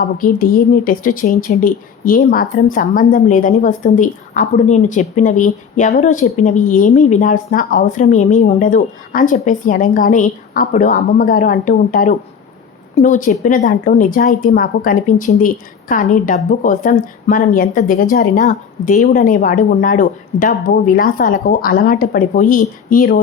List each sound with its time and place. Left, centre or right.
0.0 s a woman's voice: left